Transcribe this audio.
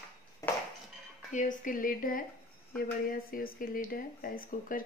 ये उसकी लिड है, ये बढ़िया सी उसकी लिड है राइस कुकर।